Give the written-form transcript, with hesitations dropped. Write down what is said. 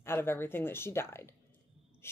Out of everything that she dyed.